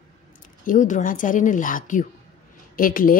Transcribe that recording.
એવું દ્રોણાચાર્યને લાગ્યું. એટલે